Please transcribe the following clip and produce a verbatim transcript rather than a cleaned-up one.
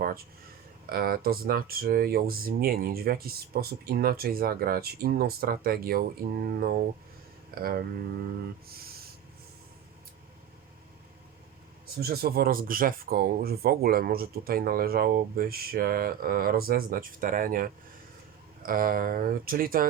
E, to znaczy ją zmienić, w jakiś sposób inaczej zagrać, inną strategią, inną... Um, słyszę słowo rozgrzewką, że w ogóle może tutaj należałoby się rozeznać w terenie. E, czyli to